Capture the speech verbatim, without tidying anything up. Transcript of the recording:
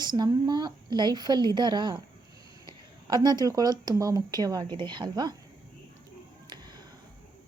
ನಮ್ಮ ಲೈಫಲ್ಲಿ ಇದ್ದಾರಾ, ಅದನ್ನ ತಿಳ್ಕೊಳ್ಳೋದು ತುಂಬ ಮುಖ್ಯವಾಗಿದೆ ಅಲ್ವಾ?